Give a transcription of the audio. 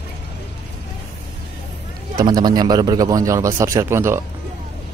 Teman-teman yang baru bergabung jangan lupa subscribe untuk.